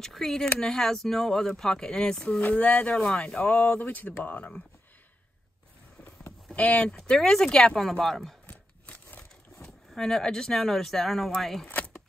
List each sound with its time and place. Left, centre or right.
0.0 s speech: centre
2.4 s speech: left
6.5 s speech: centre
8.5 s a sound: left
9.9 s speech: centre